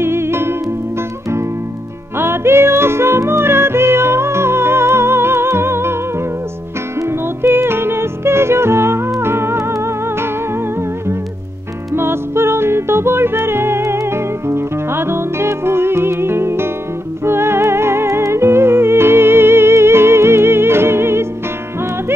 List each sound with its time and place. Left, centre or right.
0.0 s music: right
2.1 s music: right
7.0 s music: right
11.9 s music: right